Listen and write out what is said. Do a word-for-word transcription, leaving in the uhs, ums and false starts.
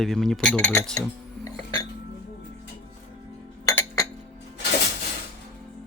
Мені подобаються.